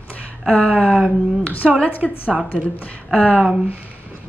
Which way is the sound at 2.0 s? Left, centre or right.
Right.